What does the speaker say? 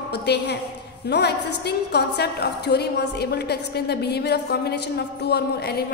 होते हैं। No existing concept of theory was able to explain the behaviour of combination of two or more element.